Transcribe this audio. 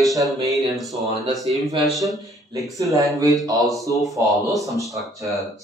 Main and so on. In the same fashion, Elixir language also follows some structure.